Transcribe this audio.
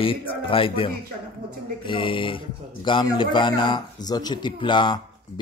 ריידר, גם לבנה, זאת שטיפלה.